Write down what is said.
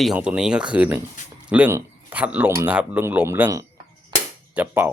ของตัวนี้ก็คือหนึ่งเรื่องพัดลมนะครับ เรื่องลมเรื่อง จะเป่า